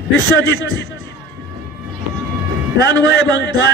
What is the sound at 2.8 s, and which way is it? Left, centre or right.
Speech, left.